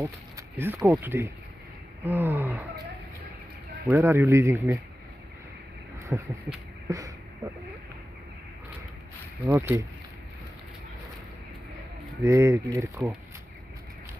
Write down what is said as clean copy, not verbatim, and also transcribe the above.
Is it cold today? Oh, where are you leading me? Okay. Very, very cool.